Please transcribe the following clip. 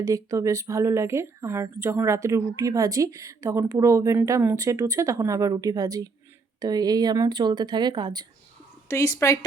দেখতেও বেশ ভালো লাগে। আর যখন রাত্রে রুটি ভাজি তখন পুরো ওভেনটা মুছে টুছে তখন আবার রুটি ভাজি। তো এই আমার চলতে থাকে কাজ। তো স্প্রাইটটা।